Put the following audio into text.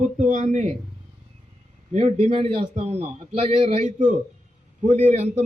ప్రభుత్వాన్ని మేము డిమాండ్ చేస్తూ ఉన్నాం. అట్లాగే రైతు కూలీలు ఎంత.